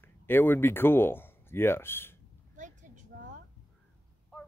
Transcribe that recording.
It would be cool, yes. Like to draw? Or